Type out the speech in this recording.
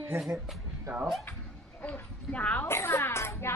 有。有啊，有。